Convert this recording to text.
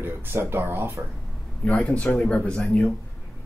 To accept our offer. You know, I can certainly represent you.